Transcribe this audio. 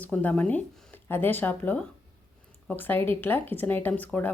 తీసుకుందామని అదే షాప్లో ఒక సైడ్ ఇట్లా కిచెన్ ఐటమ్స్ కూడా.